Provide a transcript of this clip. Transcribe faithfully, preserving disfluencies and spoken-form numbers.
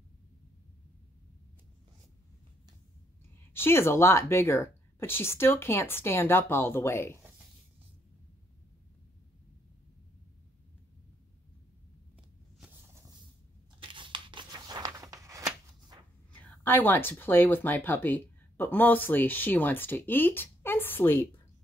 She is a lot bigger, but she still can't stand up all the way. I want to play with my puppy, but mostly she wants to eat and sleep.